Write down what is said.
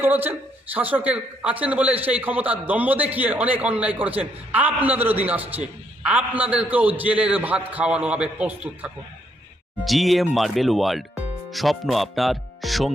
করেছেন, শাসকের আছেন বলে সেই ক্ষমতার দম্ভ দেখিয়ে অনেক অন্যায় করেছেন। আপনাদেরও দিন আসছে, আপনাদেরকেও জেলের ভাত খাওয়ানো হবে, প্রস্তুত থাকুন। GM marble world, স্বপ্ন আপনার।